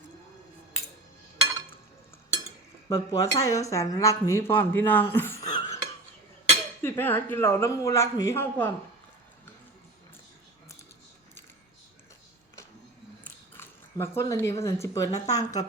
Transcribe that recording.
บัดผัวไทยว่าซั่นลักหนีพร้อมพี่น้อง สิไปหากินเหล้านำหมู่ลักหนีเฮาพร้อม บัดคนอันนี้ว่าซั่นสิเปิดหน้าต่างกับ